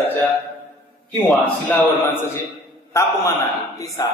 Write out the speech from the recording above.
किंवा शिलावरणाचं जे तापमान आहे ते.